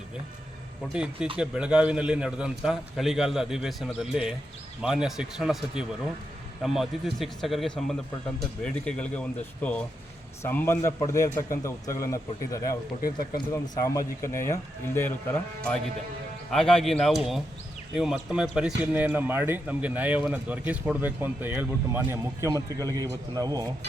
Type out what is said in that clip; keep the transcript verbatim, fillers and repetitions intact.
ಕೊಟ್ಟು ಇತ್ತೀಚೆಗೆ ಬೆಳಗಾವಿನಲ್ಲಿ ನಡೆದಂಥ ಚಳಿಗಾಲದ ಅಧಿವೇಶನದಲ್ಲಿ ಮಾನ್ಯ ಶಿಕ್ಷಣ ಸಚಿವರು ನಮ್ಮ ಅತಿಥಿ ಶಿಕ್ಷಕರಿಗೆ ಸಂಬಂಧಪಟ್ಟಂಥ ಬೇಡಿಕೆಗಳಿಗೆ ಒಂದಷ್ಟು ಸಂಬಂಧ ಪಡದೇ ಇರತಕ್ಕಂಥ ಉತ್ತರಗಳನ್ನು ಕೊಟ್ಟಿದ್ದಾರೆ. ಅವ್ರು ಕೊಟ್ಟಿರ್ತಕ್ಕಂಥದ್ದು ಒಂದು ಸಾಮಾಜಿಕ ನ್ಯಾಯ ಇಲ್ಲದೇ ಇರೋ ಥರ ಆಗಿದೆ. ಹಾಗಾಗಿ ನಾವು ನೀವು ಮತ್ತೊಮ್ಮೆ ಪರಿಶೀಲನೆಯನ್ನು ಮಾಡಿ ನಮಗೆ ನ್ಯಾಯವನ್ನು ದೊರಕಿಸಿಕೊಡ್ಬೇಕು ಅಂತ ಹೇಳ್ಬಿಟ್ಟು ಮಾನ್ಯ ಮುಖ್ಯಮಂತ್ರಿಗಳಿಗೆ ಇವತ್ತು ನಾವು.